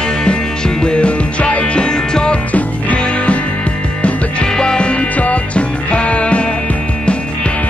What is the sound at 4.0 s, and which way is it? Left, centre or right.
Music, left.